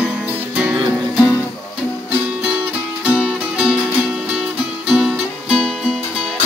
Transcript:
(no speech)